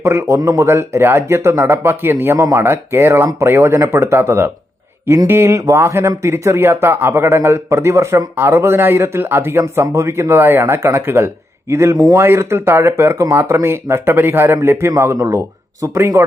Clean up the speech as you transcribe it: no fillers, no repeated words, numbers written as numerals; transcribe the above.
April 1 മുതൽ രാജ്യത്ത് നടപ്പാക്കിയ നിയമമാണ് കേരളം പ്രയോജനപ്പെടുത്താത്തത്. ഇന്ത്യയിൽ വാഹനം തിരിച്ചറിയാത്ത അപകടങ്ങൾ പ്രതിവർഷം 60,000-ത്തിൽ അധികം സംഭവിക്കുന്നതായാണ് കണക്കുകൾ. ഇതിൽ 3000-ത്തിൽ താഴെ പേർക്ക് മാത്രമേ നഷ്ടപരിഹാരം ലഭ്യമാകുന്നുള്ളൂ. സുപ്രീം.